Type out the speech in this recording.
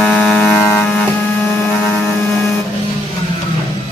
(no speech)